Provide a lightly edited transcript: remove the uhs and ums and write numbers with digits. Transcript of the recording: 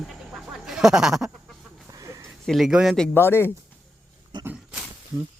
Siligon yung tigbaw di.